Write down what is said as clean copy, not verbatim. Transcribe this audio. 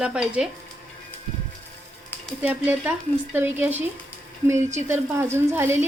पाहिजे. इथे आपली आता मस्तपैकी अशी मिरची तर भाजून झालेली.